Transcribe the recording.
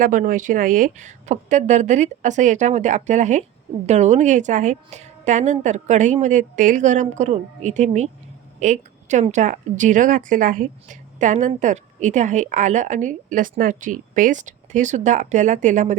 बनवायची नाही आहे, फक्त दरदरीत असं याच्यामध्ये आपल्याला हे दळून घ्यायचं आहे. त्यानंतर कढईमध्ये तेल गरम करून इथे मी 1 चमचा जिरं घातलेलं आहे. त्यानंतर इथे आहे आलं आणि लसणाची पेस्ट, हे सुद्धा आपल्याला तेलामध्ये.